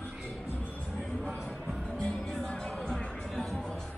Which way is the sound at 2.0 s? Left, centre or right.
Centre.